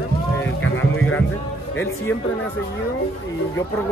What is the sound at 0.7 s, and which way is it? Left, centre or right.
Speech, left.